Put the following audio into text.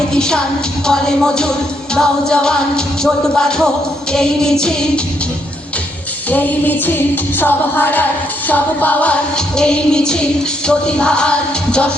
কিষান কলে মজুর নওজওয়ান জোট বাঁধো এই মিছিল, এই মিছিল সব হারার সব পাওয়ার, এই মিছিল প্রতিভা আর যশ।